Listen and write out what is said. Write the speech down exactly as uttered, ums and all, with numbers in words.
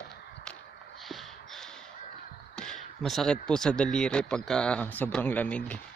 Masakit po sa daliri pagka sobrang lamig.